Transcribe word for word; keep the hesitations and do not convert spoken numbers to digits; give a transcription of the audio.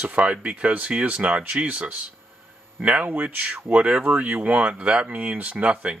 Because he is not Jesus. Now which whatever you want, that means nothing.